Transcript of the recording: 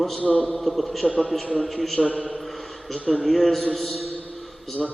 Mocno to podkreśla papież Franciszek, że ten Jezus w